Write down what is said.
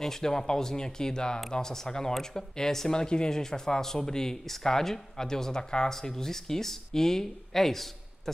A gente deu uma pausinha aqui da nossa saga nórdica. Semana que vem a gente vai falar sobre Skadi, a deusa da caça e dos esquis. E é isso.